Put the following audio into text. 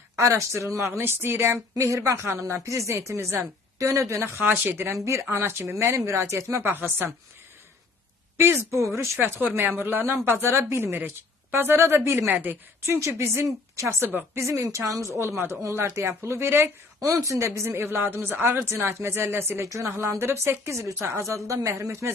Araşdırılmağını istəyirəm. Mehriban xanımdan, prezidentimizdən dönə-dönə xahiş edirəm, bir ana kimi mənim müraciətimə baxılsın. Biz bu rüşvətxor məmurlarla bacara bilmirik. Bacara da bilmədik. Çünki bizim kasıbıq, bizim imkanımız olmadı. Onlar deyən pulu verək. Onun üçün də bizim evladımızı ağır cinayət məcəlləsi ilə günahlandırıb 8 il 3 ay azadlıqdan məhrum etmə.